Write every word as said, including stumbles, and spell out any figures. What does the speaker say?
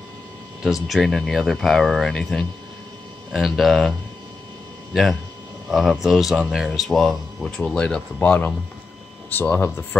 Doesn't drain any other power or anything. And uh, yeah, I'll have those on there as well, which will light up the bottom. So I'll have the front.